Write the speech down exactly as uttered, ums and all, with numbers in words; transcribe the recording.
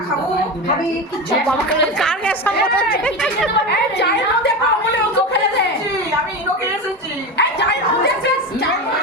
কার gas অম্বল হচ্ছে? এই চায়ের মধ্যে একটা অম্বলের ওষুধ ফেলে দে। আমি ইনোকে এসেছি। এই চায়ের মধ্যে একটা চায়ের।